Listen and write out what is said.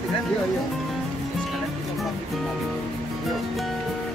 Iya, iya. Sekalian kita pamit di Maluku. Iya.